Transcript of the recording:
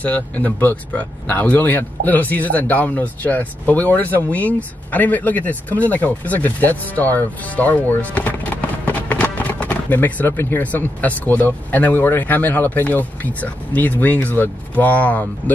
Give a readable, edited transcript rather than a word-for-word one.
In the books, bro. Nah, we only had Little Caesars and Domino's just. But we ordered some wings. I didn't even look at this. Comes in like a, it's like the Death Star of Star Wars. They mix it up in here or something. That's cool though. And then we ordered ham and jalapeno pizza. These wings look bomb.